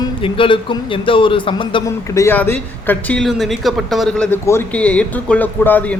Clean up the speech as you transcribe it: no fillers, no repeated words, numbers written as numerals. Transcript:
எங்களுக்கும் எந்த ஒரு சம்பந்தமும் கிடையாது. கட்சியிலிருந்து நீக்கப்பட்டவர்களது கோரிக்கையை ஏற்றுக்கொள்ளக்கூடாது.